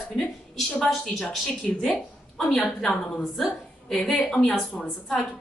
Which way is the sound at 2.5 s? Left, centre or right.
Centre.